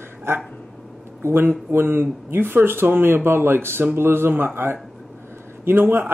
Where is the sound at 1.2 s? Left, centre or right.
Right.